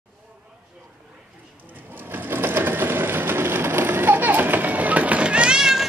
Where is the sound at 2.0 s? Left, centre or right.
Right; by 5.6 s centre.